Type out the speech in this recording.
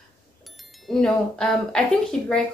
You know, I think she'd be very